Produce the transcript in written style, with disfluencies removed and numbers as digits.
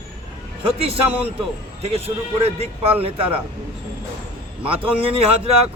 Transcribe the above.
সতীশ সামন্ত থেকে শুরু করে দিকপাল নেতারা, মাতঙ্গিনী হাজরা,